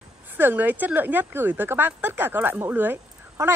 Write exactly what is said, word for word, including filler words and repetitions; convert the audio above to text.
Xưởng lưới chất lượng nhất gửi tới các bác tất cả các loại mẫu lưới. Hôm nay.